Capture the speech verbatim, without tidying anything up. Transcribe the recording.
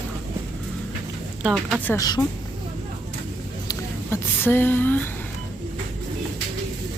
Так, а це що? А це.